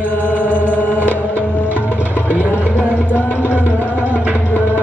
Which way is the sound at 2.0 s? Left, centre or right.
Right.